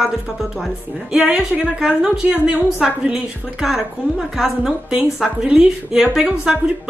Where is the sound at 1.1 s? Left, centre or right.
Centre.